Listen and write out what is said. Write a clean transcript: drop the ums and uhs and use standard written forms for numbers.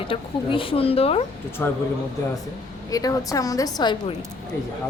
এটা খুবই সুন্দর। একটু 6 ভরির মধ্যে আছে। এটা হচ্ছে আমাদের 6 ভরি। এই যে।